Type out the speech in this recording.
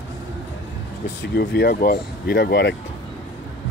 Conseguiu vir agora aqui.